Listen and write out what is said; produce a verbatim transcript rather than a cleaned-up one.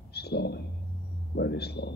Slowly, very slowly.